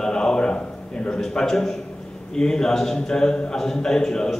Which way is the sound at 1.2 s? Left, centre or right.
Centre.